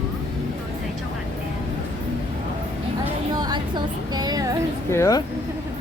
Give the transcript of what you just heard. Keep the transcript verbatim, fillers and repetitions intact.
I don't know. I'm so scared. Scared?